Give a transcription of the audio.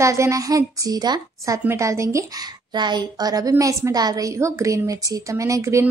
डाल देना है जीरा, साथ में डाल देंगे राई। और अभी मैं इसमें डाल रही हूँ ग्रीन मिर्ची। तो मैंने ग्रीन